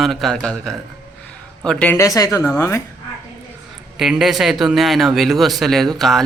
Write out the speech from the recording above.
కాదు కాదు కాదు, ఓ 10 డేస్ అవుతుందా మామి? 10 డేస్ అవుతుంది, ఆయన వెలుగు వస్తలేదు. ఖాళీ.